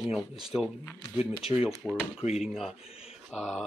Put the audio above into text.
It's still good material for creating.